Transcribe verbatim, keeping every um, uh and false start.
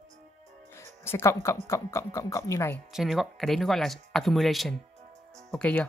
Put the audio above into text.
Sẽ cộng cộng cộng cộng cộng cộng như này, cho nên gọi cái đấy nó gọi là accumulation, ok chưa?